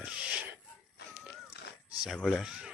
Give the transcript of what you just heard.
Sagoler.